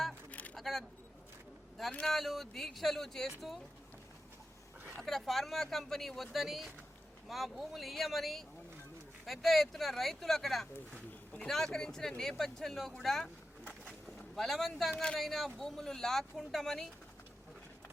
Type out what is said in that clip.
అక్కడ ధర్నాలు దీక్షలు చేస్తూ అక్కడ ఫార్మా కంపెనీ వద్దని, మా భూములు ఇయ్యమని పెద్ద ఎత్తున రైతులు అక్కడ నిరాకరించిన నేపథ్యంలో కూడా బలవంతంగానైనా భూములు లాక్కుంటామని.